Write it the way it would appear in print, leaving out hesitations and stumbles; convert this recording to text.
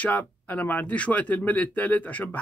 الشعب. أنا ما عنديش وقت الملء الثالث عشان.